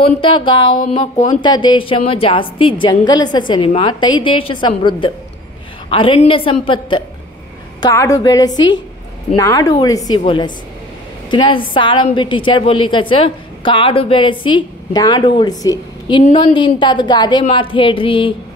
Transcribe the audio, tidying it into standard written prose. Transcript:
कोणता गाव म कोणता देश म जास्ती जंगल सचने मा तै देश समृद्ध. ಅರಣ್ಯ ಸಂಪತ್ತು, ಕಾಡು ಬೆಳೆಸಿ ನಾಡು ಉಳಿಸಿ ಬೋಲಸ್. ತುನ ಸಾಳಂಬಿ ಟೀಚರ್ ಬೋಲಿ ಕಚ ಕಾಡು ಬೆಳೆಸಿ ನಾಡು ಉಳಿಸಿ. ಇನ್ನೊಂದು ಇಂಥದ್ದು ಗಾದೆ ಮಾತು ಹೇಳ್ರಿ.